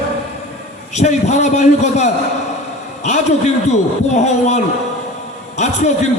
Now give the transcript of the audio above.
সেই ধারাবাহিকতা আজও কিন্তু প্রবাহমান, আজকেও কিন্তু।